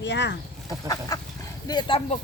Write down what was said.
Ya. Di tambok.